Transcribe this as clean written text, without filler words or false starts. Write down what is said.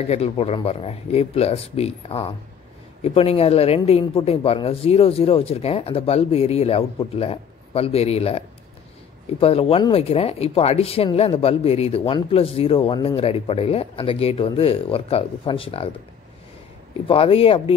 ப்ராக்கெட்டில் போடுறேன் பாருங்கள், A plus B. இப்போ நீங்கள் அதில் ரெண்டு இன்புட்டையும் பாருங்கள், 0 0 வச்சுருக்கேன், அந்த பல்பு எரியலை, அவுட்புட்டில் பல்பு எரியலை. இப்போ அதில் 1 வைக்கிறேன். இப்போ அடிஷனில் அந்த பல்பு எரியுது. 1 + 0 1ங்கிற அடிப்படையில் அந்த கேட் வந்து ஒர்க் ஆகுது, ஃபங்க்ஷன் ஆகுது. இப்போ அதையே அப்படி.